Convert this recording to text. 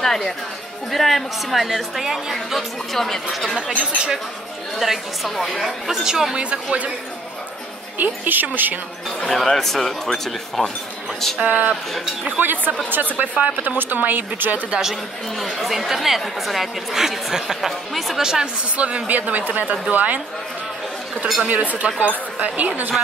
Далее убираем максимальное расстояние до 2 километров, чтобы находился человек в дорогих салонах. После чего мы заходим и ищем мужчину. Мне нравится твой телефон. Очень. Приходится подключаться к Wi-Fi, потому что мои бюджеты даже за интернет не позволяют мне расплатиться. Мы соглашаемся с условиями бедного интернета от Beeline, который рекламирует Светлаков, и нажимаем.